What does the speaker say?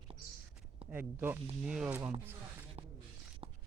একদম নীরব অঞ্চল।